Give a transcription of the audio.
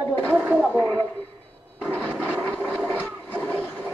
Giornata lavoro.